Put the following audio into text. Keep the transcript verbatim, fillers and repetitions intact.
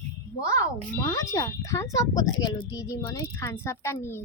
Wow, মাজা। Thums up কোথায় গেল? দিদি মনে হয় থামস আপটা নিয়ে।